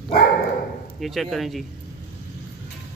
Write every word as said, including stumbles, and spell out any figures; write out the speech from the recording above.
ये चेक करें जी।